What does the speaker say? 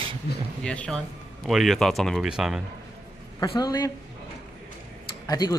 Yes, Sean? What are your thoughts on the movie, Simon? Personally, I think it was